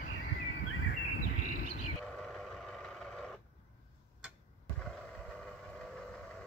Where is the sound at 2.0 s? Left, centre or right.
Centre.